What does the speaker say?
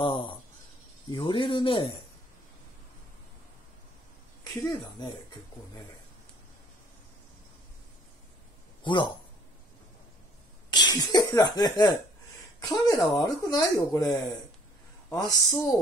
寄れるね。綺麗だね、結構ね。ほら。綺麗だね。カメラ悪くないよ、これ。あ、そう。